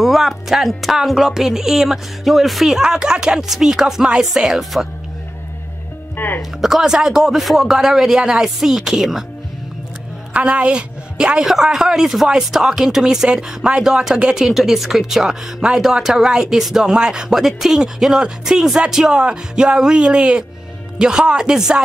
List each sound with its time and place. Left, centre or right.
0.0 s speech: centre
0.9 s speech: centre
2.8 s speech: centre
6.1 s music: left
6.6 s speech: centre
10.5 s a woman's voice: right